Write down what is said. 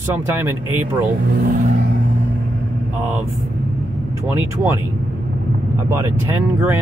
Sometime in April of 2020, I bought a 10 grand.